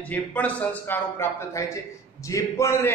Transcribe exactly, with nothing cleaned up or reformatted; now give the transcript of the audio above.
જે પણ સંસ્કારો પ્રાપ્ત થાય છે, જે પણ.